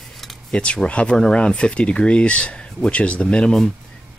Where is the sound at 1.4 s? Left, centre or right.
Left.